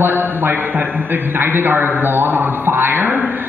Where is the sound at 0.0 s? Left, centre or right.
Right.